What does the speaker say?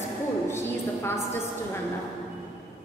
School. She is the fastest runner.